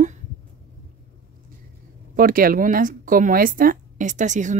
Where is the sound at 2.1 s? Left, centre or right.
Right.